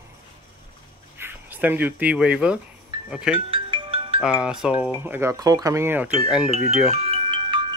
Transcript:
Stamp duty waiver. Okay, so I got a call coming in. I have to end the video.